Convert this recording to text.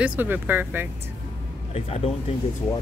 This would be perfect. I don't think it's water.